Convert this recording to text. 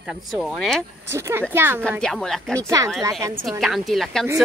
Canzone. Ci cantiamo. Ci cantiamo la canzone. Mi canto la canzone. Ti canti la canzone.